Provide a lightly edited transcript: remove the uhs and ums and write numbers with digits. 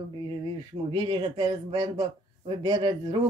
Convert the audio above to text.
Już mówili, że teraz będą wybierać drugą.